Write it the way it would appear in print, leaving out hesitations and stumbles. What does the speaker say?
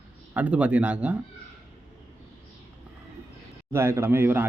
அடுத்து பார்த்தீங்கன்னாக்கா சமுதாய கடமை இவர்.